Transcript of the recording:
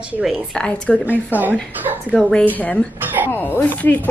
He weighs. I have to go get my phone to go weigh him. Oh, sweet.